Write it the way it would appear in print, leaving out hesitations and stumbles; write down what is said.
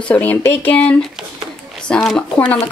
Sodium bacon, some corn on the